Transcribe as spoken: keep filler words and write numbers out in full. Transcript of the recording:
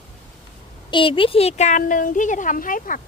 อีกวิธีการหนึ่งที่จะทำให้ผัก